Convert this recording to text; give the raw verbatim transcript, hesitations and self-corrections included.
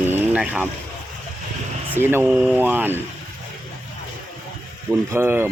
นะครับ สีนวล บุญเพิ่ม